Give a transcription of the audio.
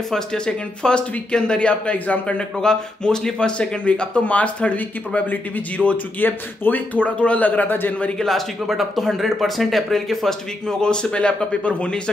First या second, first week के अंदर ही आपका एग्जाम कंडक्ट होगा, mostly first second week. अब तो March third week की प्रोबेबिलिटी भी जीरो हो चुकी है, वो भी थोड़ा थोड़ा लग रहा था जनवरी के लास्ट वीक में, बट अब तो 100% अप्रैल के फर्स्ट वीक में होगा, उससे पहले आपका पेपर हो नहीं सकता।